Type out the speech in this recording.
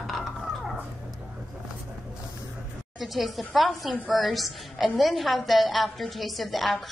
To taste the frosting first and then have the aftertaste of the actual.